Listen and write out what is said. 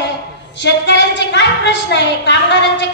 शेतकऱ्यांचे काय प्रश्न आहे, कामगारांचे.